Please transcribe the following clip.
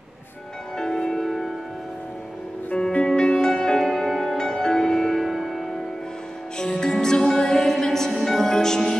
Here comes a wave meant to wash me.